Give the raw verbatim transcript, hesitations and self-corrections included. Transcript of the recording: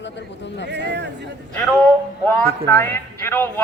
Zero one nine zero.